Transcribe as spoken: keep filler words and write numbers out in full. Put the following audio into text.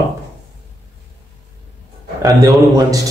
And they only want.